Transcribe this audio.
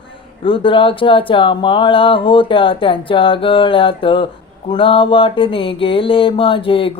रुद्राक्षाच्या माळा होत्या त्यांच्या गळ्यात, कुणा वाटेने गेले माझे.